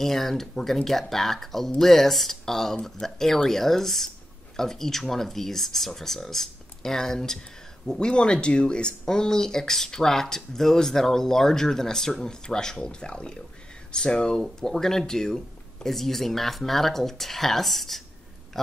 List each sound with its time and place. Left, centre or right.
0.0 s speech: centre